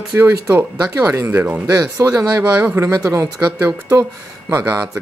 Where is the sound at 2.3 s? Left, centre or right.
Right.